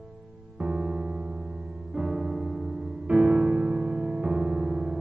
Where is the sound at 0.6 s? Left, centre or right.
Right.